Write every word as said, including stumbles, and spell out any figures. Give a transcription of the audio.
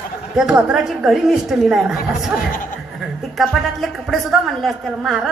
त्या धोत्राची गळी निष्ठली नाही महाराज. ती कपाटातले कपडे सुद्धा म्हणले असतील महाराज.